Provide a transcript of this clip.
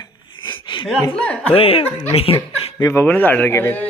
हे असलं आहे? होय, मी बघूनच ऑर्डर केले.